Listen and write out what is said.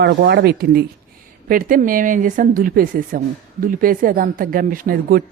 గోడ పెట్టింది. పెడితే మేమేం చేసాం, దులిపేసేసాము. దులిపేసి అదంతా గమ్మిషన్ అది కొట్టి.